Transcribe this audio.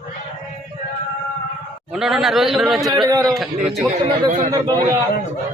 నాయుడు గారు ముఖ్యమంత్రి సందర్భంగా.